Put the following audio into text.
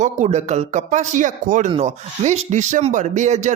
કોકુડકલ કપાસિયા ખોળનો 20 December 2000.